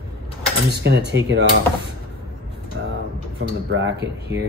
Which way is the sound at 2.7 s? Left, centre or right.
Right.